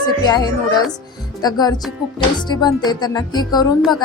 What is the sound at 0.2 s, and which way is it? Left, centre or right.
A woman's voice, centre.